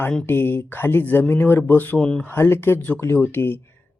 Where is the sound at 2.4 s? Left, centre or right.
Left.